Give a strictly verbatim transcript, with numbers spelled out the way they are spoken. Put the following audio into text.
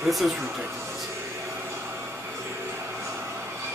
This is ridiculous.